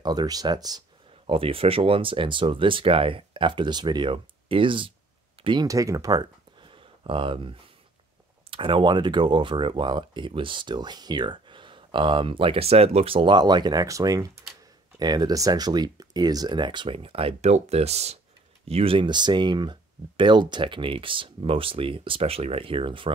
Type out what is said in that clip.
Other sets, all the official ones. And so this guy, after this video, is being taken apart. And I wanted to go over it while it was still here. Like I said, looks a lot like an X-Wing, and it essentially is an X-Wing. I built this using the same build techniques, mostly, especially right here in the front.